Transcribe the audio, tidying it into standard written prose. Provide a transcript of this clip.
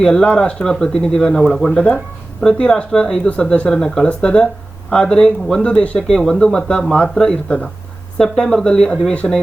ಎಲ್ಲ ರಾಷ್ಟ್ರಗಳ ಪ್ರತಿನಿಧಿಗಳನ್ನು ಒಳಗೊಂಡದ. ಪ್ರತಿ ರಾಷ್ಟ್ರ ಐದು ಸದಸ್ಯರನ್ನು ಕಳಿಸ್ತದ. ಆದರೆ ಒಂದು ದೇಶಕ್ಕೆ ಒಂದು ಮತ ಮಾತ್ರ ಇರ್ತದ. ಸೆಪ್ಟೆಂಬರ್ದಲ್ಲಿ ಅಧಿವೇಶನ.